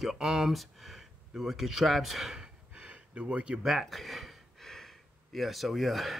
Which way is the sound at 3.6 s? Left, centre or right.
Centre.